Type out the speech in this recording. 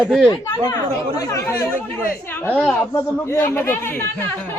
ঠিক। হ্যাঁ, আপনাদের লোক নিয়ে আমরা যাচ্ছি।